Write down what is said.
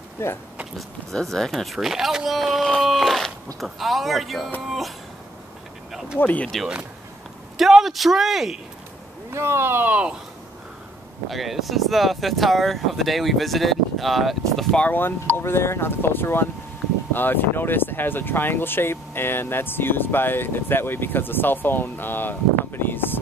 Yeah. Is that Zach in a tree? Hello! What the? How are you? No. What are you doing? Get on the tree! No! Okay, this is the fifth tower of the day we visited. It's the far one over there, not the closer one. If you notice, it has a triangle shape, and that's used by, it's that way because the cell phone companies